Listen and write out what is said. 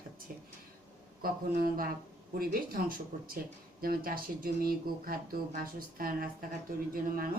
কখনো বা পরিবেশ ধ্বংস করছে। যেমন চাষের জমি, গোখাদ্য, বাসস্থান, রাস্তাঘাট তৈরির জন্য মানুষ।